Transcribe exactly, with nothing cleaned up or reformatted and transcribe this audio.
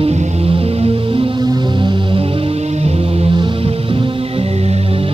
(no speech)